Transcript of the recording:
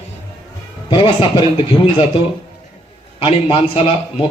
प्रवासापर्यंत घेऊन जातो आणि माणसाला.